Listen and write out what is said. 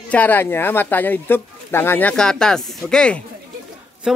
Caranya matanya ditutup, tangannya ke atas. Oke.